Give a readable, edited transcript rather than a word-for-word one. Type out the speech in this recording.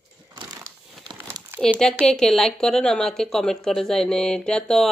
এটা কে কে লাইক করেন আমাকে কমেন্ট করে যায় না। এটা তো।